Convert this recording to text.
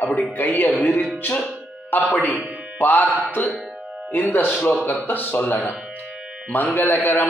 அப்படி கையை விரிச்சு அப்படி பார்த்து இந்த ஸ்லோகத்தை சொல்லணும். மங்களகரம்.